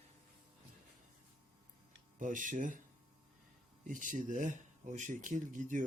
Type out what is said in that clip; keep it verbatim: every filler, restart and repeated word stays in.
Başı, içi de o şekil gidiyor.